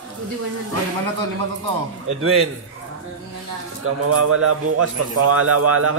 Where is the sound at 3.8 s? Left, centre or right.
Right.